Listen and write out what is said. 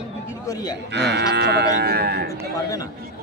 বিক্রি করিয়া 700 টাকা বিক্রি করতে পারবে না।